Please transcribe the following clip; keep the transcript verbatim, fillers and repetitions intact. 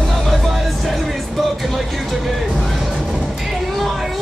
Not my vilest enemy spoken like you to me. In my